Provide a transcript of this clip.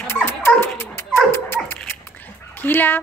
Kila.